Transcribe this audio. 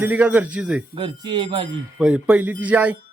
दिली का घरचीच आहे? घरची आहे माझी. होय, पहिली तिची आई.